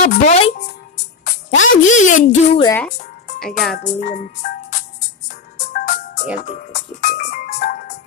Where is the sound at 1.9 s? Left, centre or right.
Left.